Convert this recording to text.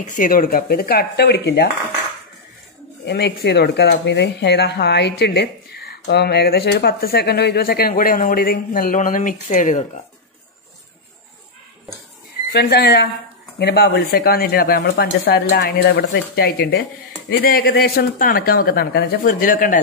Mix ചെയ്ത് കൊടുക്കുക. അപ്പോൾ ഇത് കട്ട പിടിക്കില്ല, മിക്സ് ചെയ്ത് കൊടുക്കുക. അപ്പോൾ ഇത് ഏതാ ആയിട്ടുണ്ട്. അപ്പം ഏകദേശം ഒരു 10 സെക്കൻഡോ 20 സെക്കൻഡും കൂടി ഒന്നും കൂടി ഇത് നല്ലോണം ഒന്ന് മിക്സ് ചെയ്ത് കൊടുക്കുക. ഫ്രണ്ട്സ്, അങ്ങനെ ഇങ്ങനെ ബബിൾസ് ഒക്കെ വന്നിട്ടുണ്ട്. അപ്പൊ നമ്മൾ പഞ്ചസാര ലായനി ഇത് ഇവിടെ സെറ്റ് ആയിട്ടുണ്ട്. ഇനി ഇത് ഏകദേശം ഒന്ന് തണുക്കാൻ വെക്കാം. തണുക്കാന്ന് വെച്ചാൽ ഫ്രിഡ്ജിലൊക്കെ ഉണ്ടല്ലോ.